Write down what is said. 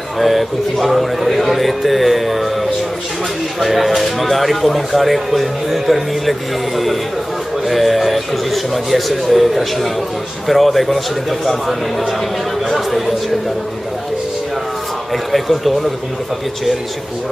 Confusione, tra virgolette, magari può mancare quel 1 per mille di, così, insomma, di essere trascinati, però dai, quando sei dentro il campo non è che stai ad ascoltare più tanto, è il contorno che comunque fa piacere di sicuro.